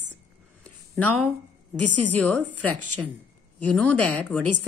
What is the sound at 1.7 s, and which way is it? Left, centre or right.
A woman's voice, right.